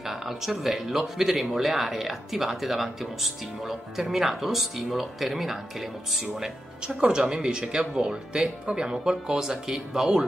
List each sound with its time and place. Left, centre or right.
0.0 s speech: centre
7.0 s speech: centre